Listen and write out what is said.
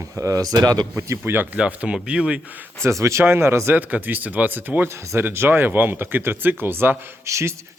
Зарядок по типу як для автомобілей. Це звичайна розетка 220 вольт, заряджає вам такий трицикл за 6.